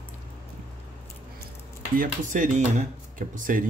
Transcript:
E a pulseirinha, né? Que a pulseirinha.